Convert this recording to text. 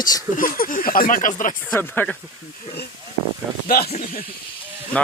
Однако, здрасте. Однако. Да.